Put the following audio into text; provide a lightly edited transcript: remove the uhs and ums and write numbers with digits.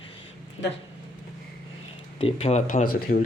Te phala phala sa theu.